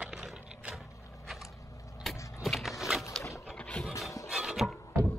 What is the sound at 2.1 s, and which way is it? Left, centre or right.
Vehicle, centre.